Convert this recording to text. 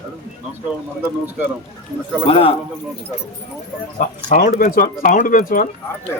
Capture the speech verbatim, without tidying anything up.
నమస్కారం అందరు నమస్కారం. మన నమస్కారం. సౌండ్ పెంచు, సౌండ్ పెంచు.